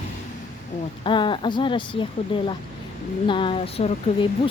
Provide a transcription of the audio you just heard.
От. А зараз я ходила на 40-й бус.